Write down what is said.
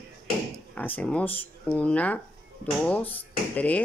Hacemos 1, 2, 3.